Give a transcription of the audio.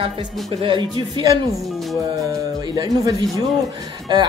على الفيسبوك وكذا اليوتيوب في un nouveau إلى une nouvelle vidéo.